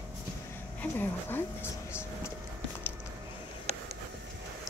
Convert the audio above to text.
I better hold on this.